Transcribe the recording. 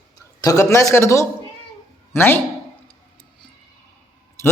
थकत नाहीस का रे तू? नाही.